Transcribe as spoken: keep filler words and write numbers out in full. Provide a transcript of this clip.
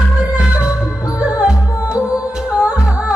รักมืดมัว